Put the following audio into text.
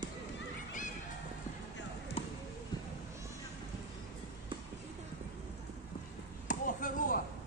О, хорош!